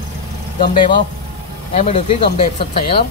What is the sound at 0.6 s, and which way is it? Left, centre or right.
Speech, left.